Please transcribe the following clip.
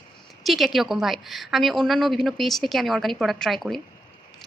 ঠিক একই রকম ভাই। আমি অন্যান্য বিভিন্ন পেজ থেকে আমি organic product try করি।